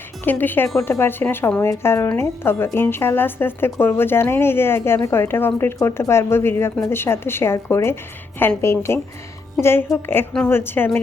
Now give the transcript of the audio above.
কিন্তু শেয়ার করতে পারছি না সময়ের কারণে। তবে ইনশাআল্লাহ আস্তে আস্তে করবো। জানাই না ঈদের আগে আমি কয়টা কমপ্লিট করতে পারবো ভিডিও আপনাদের সাথে শেয়ার করে হ্যান্ড পেন্টিং। যাই হোক, এখন হচ্ছে আমি।